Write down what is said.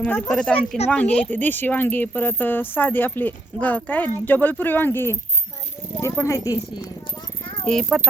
मध्ये परत आणखीन वांगी येते, देशी वांगी, परत साधी आपली काय जबलपुरी वांगी ते पण आहे. ती हे पत्ता.